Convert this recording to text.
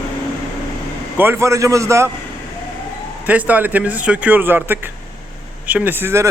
Golf aracımızda test aletimizi söküyoruz artık. Şimdi sizlere